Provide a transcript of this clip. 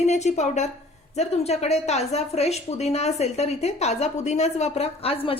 पुदिन्याची पावडर. जर तुमच्याकडे ताजा फ्रेश पुदिना असेल तर इथे ताजा पुदिनाच वापरा. आज माझ्या